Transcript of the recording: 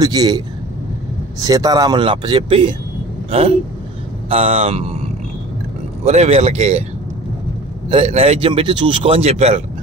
సీతారాముల్ని అప్పచెప్పి ఒరే వీళ్ళకి అదే నైవేద్యం పెట్టి చూసుకో అని చెప్పారు.